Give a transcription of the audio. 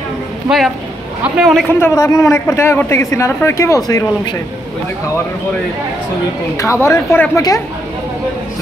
ভাই আপনি অনেকক্ষণ যাবত আপনার মানে একবার দেখা করতে গেছিলেন, আর আপনারা কে বলছে হিরো আলম সাহেব? ওই যে খাবারের পরে ছবি। খাবারের পরে আপনাকে?